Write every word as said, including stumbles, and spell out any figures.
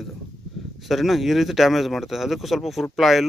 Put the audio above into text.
ಇದು, ಸರಿನಾ? ಈ ರೀತಿ ಡ್ಯಾಮೇಜ್ ಮಾಡುತ್ತೆ. ಅದಕ್ಕೂ ಸ್ವಲ್ಪ ಫ್ರೂಟ್ ಆಯಿಲು.